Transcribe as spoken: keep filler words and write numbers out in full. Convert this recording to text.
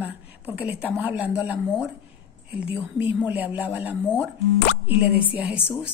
Porque le estamos hablando al amor. El Dios mismo le hablaba al amor y le decía a Jesús.